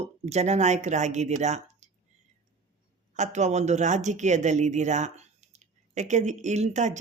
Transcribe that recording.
ಜನನಾಯಕರಾಗಿದ್ದೀರಾ ಅಥವಾ ಒಂದು ರಾಜಕೀಯದಲ್ಲಿದ್ದೀರಾ, ಯಾಕೆಂದರೆ ಇಂಥ.